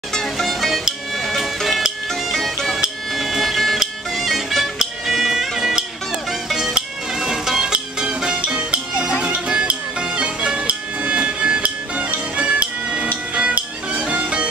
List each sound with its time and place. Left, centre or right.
0.1 s music: centre
7.2 s music: centre
11.6 s music: right